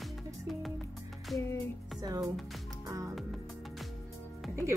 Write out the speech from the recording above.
Another skein. Yay. So I think it